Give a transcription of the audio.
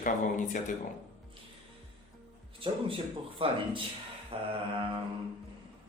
Ciekawą inicjatywą. Chciałbym się pochwalić.